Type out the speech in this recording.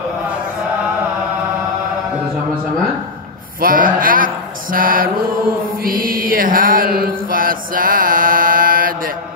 Bersama-sama. Fa'aksaru fihal fasad.